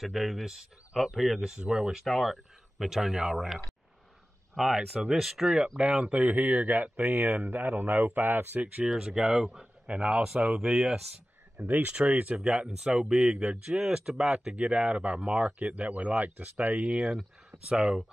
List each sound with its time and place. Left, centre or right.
0.0 s speech: centre
1.4 s speech: centre; by 8.8 s right
8.8 s speech: centre
9.8 s speech: centre
11.5 s speech: right
11.9 s speech: centre